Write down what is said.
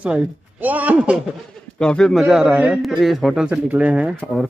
भाई काफ़ी मज़ा आ रहा है। तो इस होटल से निकले हैं और।